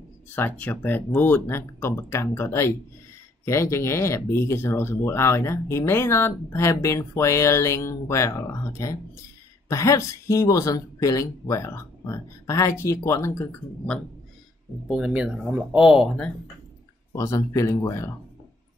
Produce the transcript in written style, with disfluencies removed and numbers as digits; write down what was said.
Such a bad mood ណាកុំប្រកាន់គាត់អី Okay អញ្ចឹងឯង B គេសម្របសម្រួលឲ្យណា He may not have been feeling well. Okay, perhaps he wasn't feeling well. ប្រហែលជាគាត់ហ្នឹងគឺមិនកំពុងតែមានអារម្មណ៍ល្អណា Wasn't feeling well.